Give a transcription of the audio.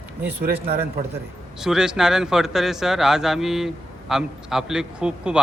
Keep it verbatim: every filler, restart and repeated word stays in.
मी Suresh Narayan Phadtare. Suresh Narayan Phadtare sir, आज आम्ही आम आपले खूप खूप.